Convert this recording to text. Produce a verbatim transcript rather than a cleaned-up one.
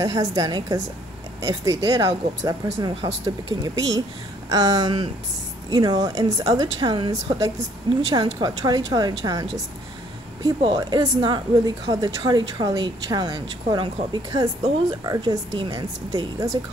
Has done it, because if they did, I'll go up to that person and how stupid can you be? Um, you know, and this other challenge, like this new challenge called Charlie Charlie Challenge, is people, it is not really called the Charlie Charlie Challenge, quote unquote, because those are just demons that you guys are.